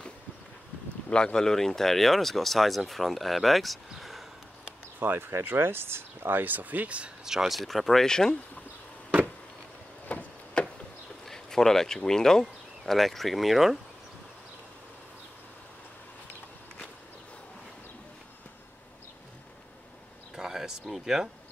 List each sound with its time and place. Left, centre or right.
1.1 s speech: centre
4.0 s a sound: centre
5.0 s speech: right
6.4 s speech: right
7.2 s speech: centre
10.1 s a sound: left
11.2 s bird: centre
12.1 s speech: centre
20.3 s a sound: centre
20.9 s speech: centre